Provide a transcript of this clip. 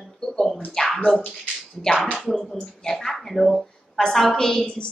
Cuối cùng mình chọn luôn, mình chọn cái phương giải pháp này luôn. Và sau khi.